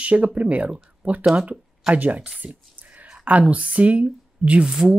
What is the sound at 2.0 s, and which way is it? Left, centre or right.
Speech, right.